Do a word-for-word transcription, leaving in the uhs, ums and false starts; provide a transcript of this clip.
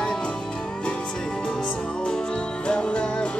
Them same old songs about life.